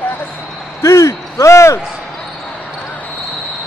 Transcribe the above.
Defense!